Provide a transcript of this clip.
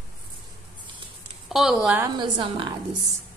Olá, meus amados.